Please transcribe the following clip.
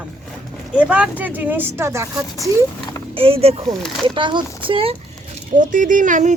এবার যে জিনিসটা দেখাচ্ছি, এই দেখুন, এটা হচ্ছে প্রতিদিন আমি